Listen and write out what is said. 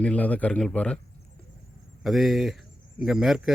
இல்லாத கருங்கல் பாறை. அதே இங்கே மேற்க.